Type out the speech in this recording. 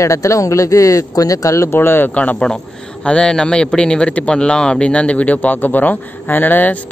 இடத்துல உங்களுக்கு கொஞ்சம் கல் போல் காணப்படும். அதை நம்ம எப்படி நிவர்த்தி பண்ணலாம் அப்படின்னு தான் இந்த வீடியோ பார்க்க போகிறோம். அதனால்.